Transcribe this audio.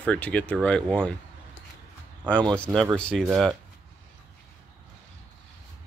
Effort to get the right one. I almost never see that.